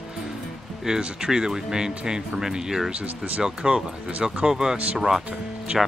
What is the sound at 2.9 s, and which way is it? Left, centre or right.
Speech, right.